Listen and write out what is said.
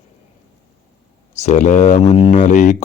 സലാമുൻ അലൈക്കും.